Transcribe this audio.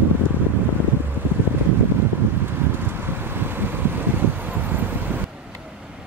(no speech)